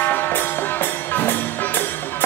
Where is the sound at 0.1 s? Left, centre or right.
Left.